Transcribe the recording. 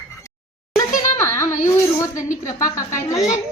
નથી ને આમાં એવું હોત ને નીકળે પાકા કાંઈ.